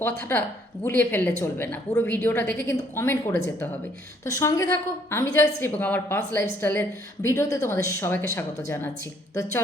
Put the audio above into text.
কথাটা গুলিয়ে ফেললে চলবে না, পুরো ভিডিওটা দেখে কিন্তু কমেন্ট করে যেতে হবে। তো সঙ্গে থাকো, আমি জয়শ্রী এবং আমার 5 লাইফস্টাইলের ভিডিওতে তোমাদের সবাইকে স্বাগত জানাচ্ছি। তো চলো।